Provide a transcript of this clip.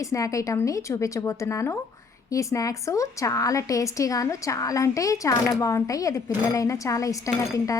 ఈ స్నాక్ ఐటమ్ని చూపించబోతున్నాను. ఈ స్నాక్స్ చాలా టేస్టీగాను చాలా అంటే చాలా బాగుంటాయి. అది పిల్లలైనా చాలా ఇష్టంగా తింటారు.